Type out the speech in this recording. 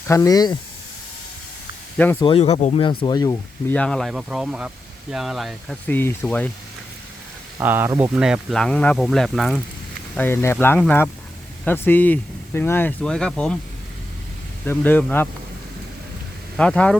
คันนี้ ยังสวยอยู่ครับผมยังสวยอยู่มียางอะไหล่มาพร้อมนะครับยางอะไหล่คัสซีสวย ระบบแหนบหลังนะครับผมแหนบหนัง ไอแหนบหลังนะครับคัสซีเป็นไงสวยครับผม เดิมๆนะครับ ทา